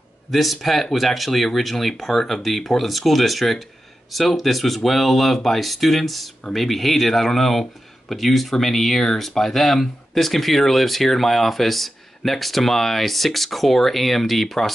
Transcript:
This pet was actually originally part of the Portland School District, so this was well loved by students, or maybe hated, I don't know, but used for many years by them. This computer lives here in my office next to my 6-core AMD processor.